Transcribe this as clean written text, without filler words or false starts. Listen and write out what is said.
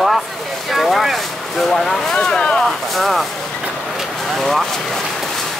无啊，无啊，无完啊，啊，无啊。